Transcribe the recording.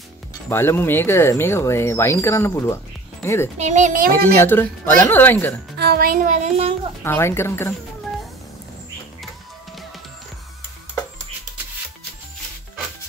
බලමු මේක වයින් කරන්න පුළුවන් නේද? මේ ඉතින් යතුර ඔයා දන්නවද වයින් කරන්න? ආ වයින් බලන්නම්කෝ. ආ වයින් කරන්න.